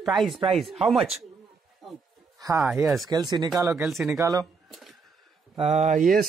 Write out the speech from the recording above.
Price how much? हाँ yes, Kelsey निकालो, Kelsey निकालो। ये।